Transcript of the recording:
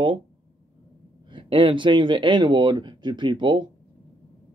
And saying the N-word to people.